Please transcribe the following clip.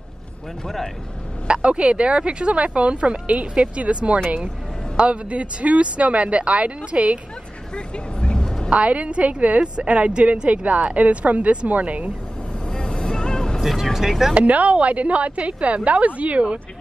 When would I? Okay, there are pictures on my phone from 8:50 this morning of the two snowmen that I didn't take. That's crazy. I didn't take this and I didn't take that, and it's from this morning. Did you take them? No, I did not take them. That was you.